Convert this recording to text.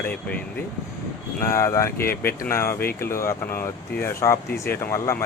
పాడైపోయింది. దానికి పెట్టిన వెహికల్ అతను షాప్ తీసేయటం వల్ల.